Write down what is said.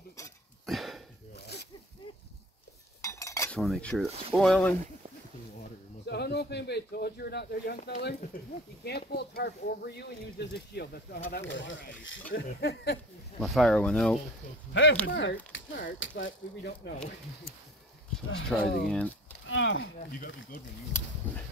Just want to make sure that's boiling. So I don't know if anybody told you or not there, young fella. You can't pull tarp over you and use it as a shield. That's not how that works. My fire went out. Smart, smart, but we don't know. So let's try it again. You got me good when you were.